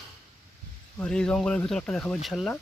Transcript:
এবার এই জঙ্গলের ভিতরে একটা দেখাবো ইনশাল্লাহ।